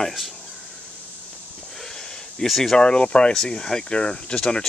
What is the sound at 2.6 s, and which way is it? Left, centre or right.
Speech, centre.